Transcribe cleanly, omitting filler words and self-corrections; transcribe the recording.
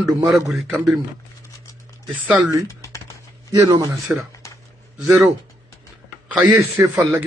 De Maraguri Tambirima. Et sans lui, ye no manasera. Zéro. Khaye sefa.